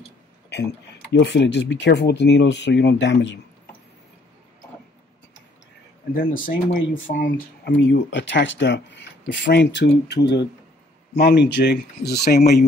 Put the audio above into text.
And you'll feel it. Just be careful with the needles so you don't damage them. And then the same way you attach the frame to the mounting jig is the same way you